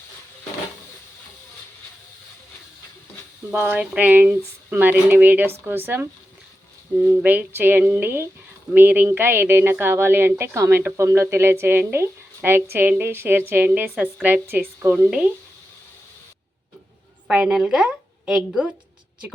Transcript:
Bye friends, మరిన్ని videos కోసం wait చేయండి. మీరు ఇంకా ఏదైనా కావాలి అంటే కామెంట్ రూపంలో తెలియచేయండి. లైక్ చేయండి, షేర్ చేయండి, సబ్స్క్రైబ్ చేసుకోండి. ఫైనల్గా ఎగ్.